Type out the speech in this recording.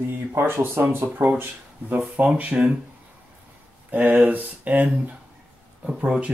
The partial sums approach the function as n approaches.